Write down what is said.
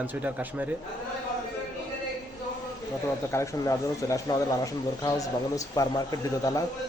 Sweater Kashmiri. নতুন নতুন collection নেওয়ার জন্য চলে আসুন আমাদের বাংলাদেশ বোরখা house, Bangladesh super market, দ্বিতীয়তলা।